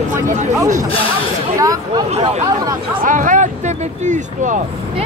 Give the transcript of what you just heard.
Arrête tes bêtises, toi.